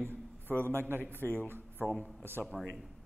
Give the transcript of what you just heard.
For the magnetic field from a submarine.